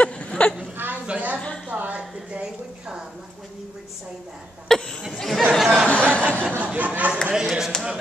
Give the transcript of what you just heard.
I never thought the day would come when you would say that.